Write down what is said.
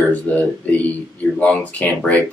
Your lungs can't break.